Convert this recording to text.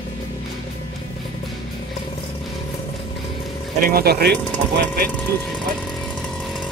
Miren otro río, como pueden ver, sucio igual.